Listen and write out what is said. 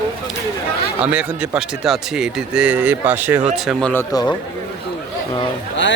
আমি এখন যে পাশটিতে আছি এটিতে এই পাশে হচ্ছে মূলত।